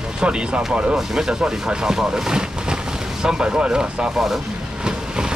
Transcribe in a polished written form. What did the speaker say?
蒜梨300了，想欲食蒜梨开300了，300块了，300了。